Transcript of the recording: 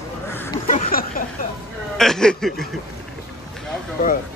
Bro.